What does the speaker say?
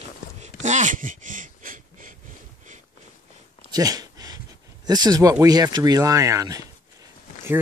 This is what we have to rely on.